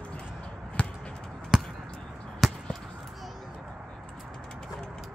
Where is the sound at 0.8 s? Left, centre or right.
Left.